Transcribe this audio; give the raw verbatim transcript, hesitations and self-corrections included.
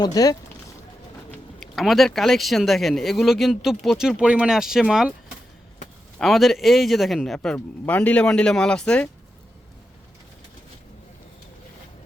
মধ্যে আমাদের কালেকশন দেখেন, এগুলো কিন্তু প্রচুর পরিমাণে আসছে মাল আমাদের। এই যে দেখেন, আপনার বান্ডিলে বান্ডিলে মাল আছে।